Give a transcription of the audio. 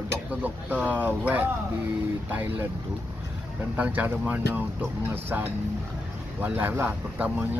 Doktor-doktor vet di Thailand tu tentang cara mana untuk mengesan wildlife lah, terutamanya.